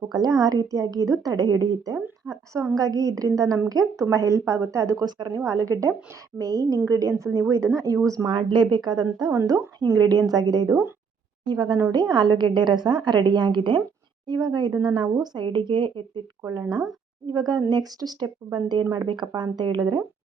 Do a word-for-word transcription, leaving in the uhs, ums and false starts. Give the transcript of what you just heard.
ಕಲೆ ಆ ರೀತಿಯಾಗಿ ಇದು ತಡೆ ಹಿಡಿಯುತ್ತೆ. ಸೊ ಹಂಗಾಗಿ ಇದರಿಂದ ನಮಗೆ ತುಂಬ ಹೆಲ್ಪ್ ಆಗುತ್ತೆ. ಅದಕ್ಕೋಸ್ಕರ ನೀವು ಆಲೂಗೆಡ್ಡೆ ಮೇಯ್ನ್ ಇಂಗ್ರೀಡಿಯೆಂಟ್ಸ್ ನೀವು ಇದನ್ನು ಯೂಸ್ ಮಾಡಲೇಬೇಕಾದಂಥ ಒಂದು ಇಂಗ್ರೀಡಿಯೆಂಟ್ಸ್ ಆಗಿದೆ ಇದು. ಇವಾಗ ನೋಡಿ, ಆಲೂಗೆಡ್ಡೆ ರಸ ರೆಡಿಯಾಗಿದೆ. ಇವಾಗ ಇದನ್ನು ನಾವು ಸೈಡಿಗೆ ಎತ್ತಿಟ್ಕೊಳ್ಳೋಣ. ಇವಾಗ ನೆಕ್ಸ್ಟ್ ಸ್ಟೆಪ್ ಬಂದು ಏನು ಮಾಡಬೇಕಪ್ಪ ಅಂತ ಹೇಳಿದ್ರೆ,